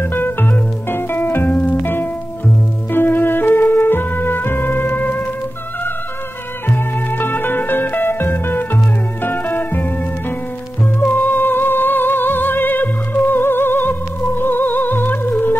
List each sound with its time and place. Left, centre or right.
0.0 s music: left
6.7 s music: left
11.1 s music: left